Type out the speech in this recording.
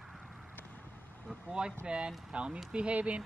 Good boy, Finn. Tell him he's behaving.